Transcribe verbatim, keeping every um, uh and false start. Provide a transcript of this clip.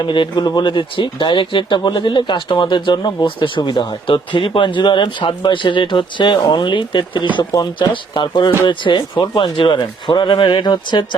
আমি রেটগুলো বলে দিচ্ছি, ডাইরেক্ট রেটটা বলে দিলে কাস্টমারদের জন্য বুঝতে সুবিধা হয়। তো three point zero R M সাত বাইশের রেট হচ্ছে অনলি তেত্রিশশো পঞ্চাশ। তারপরে রয়েছে four point zero R M, four R M এর রেট হচ্ছে।